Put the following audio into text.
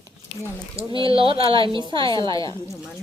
เนี่ยมันจบ มีรสอะไรมีไส้อะไรอ่ะ ของมัน